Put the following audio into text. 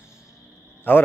Ahora.